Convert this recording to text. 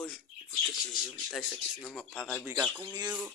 Vou ter que juntar isso aqui, senão meu pai vai brigar comigo.